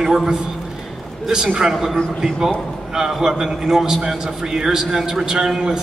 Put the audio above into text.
To work with this incredible group of people who I've been enormous fans of for years, and to return with